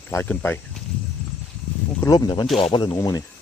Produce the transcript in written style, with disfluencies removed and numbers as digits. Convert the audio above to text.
หลายเกินไป มันคือล่มแต่มันจะออกบ่ละหนูมือนี่